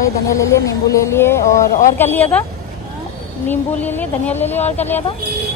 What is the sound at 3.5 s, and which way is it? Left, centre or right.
Speech, centre.